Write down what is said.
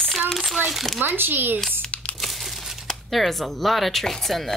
Sounds like munchies. There is a lot of treats in